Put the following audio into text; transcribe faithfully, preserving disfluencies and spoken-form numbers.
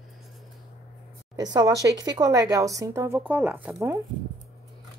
Pessoal, achei que ficou legal assim, então eu vou colar, tá bom?